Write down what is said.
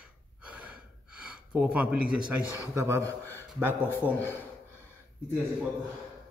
Fòk ou fè anpil egzèsis pou kapab back anfòm. Li trè enpòtan.